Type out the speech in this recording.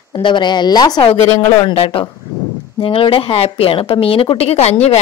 എന്താ പറയുക, എല്ലാ സൗകര്യങ്ങളും ഉണ്ട് കേട്ടോ. ഞങ്ങളിവിടെ ഹാപ്പിയാണ്. ഇപ്പം മീനുക്കുട്ടിക്ക് കഞ്ഞി.